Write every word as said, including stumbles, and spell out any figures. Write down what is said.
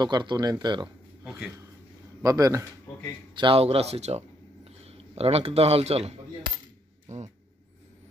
Cartone intero. Ok. Va bene? Ok. Ciao, grazie, ciao. Rana, کداں حال چال؟